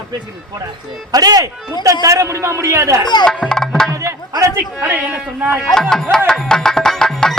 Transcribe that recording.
பேசிக்கிட்டு போடா. அடே, முத்தம் தர முடியுமா முடியாதா? முடியாது. அடே, அடே, என்ன சொன்னாய்?